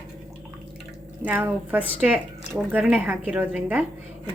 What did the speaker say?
ನಾವು ಫಸ್ಟೇ ಒಗ್ಗರಣೆ ಹಾಕಿರೋದ್ರಿಂದ.